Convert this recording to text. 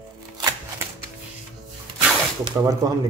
तो कवर को हम